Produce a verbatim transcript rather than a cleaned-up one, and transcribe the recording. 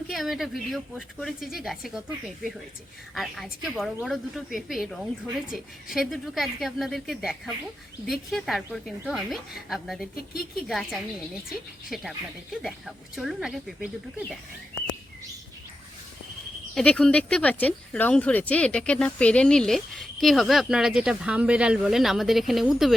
কি আমি একটা ভিডিও পোস্ট করেছি যে গাছে কত পেঁপে হয়েছে, আর আজকে বড় বড় দুটো পেঁপে রং ধরেছে, সে দুটোকে আজকে আপনাদেরকে দেখাবো। দেখিয়ে তারপর কিন্তু আমি আপনাদেরকে কি কি গাছ আমি এনেছি সেটা আপনাদেরকে দেখাবো। চলুন আগে পেঁপে দুটোকে দেখাই। এ দেখুন, দেখতে পাচ্ছেন রং ধরেছে। এটাকে না পেরে নিলে কি হবে, আপনারা যেটা ভাম বেড়াল বলেন, আমাদের এখানে উদ্দ।